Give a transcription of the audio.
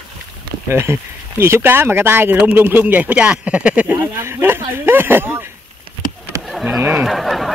Gì xúc cá mà cái tay thì rung rung rung vậy hả cha? Ừ.